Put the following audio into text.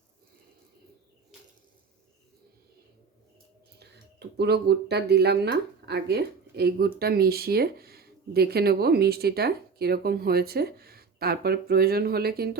তো পুরো গুড়টা দিলাম না, আগে এই গুড়টা মিশিয়ে দেখে নেব মিষ্টিটা কীরকম হয়েছে। তারপর প্রয়োজন হলে কিন্তু।